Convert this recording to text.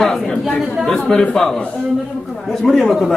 Ласка, без перепалок. Значить, Марія Миколаївна.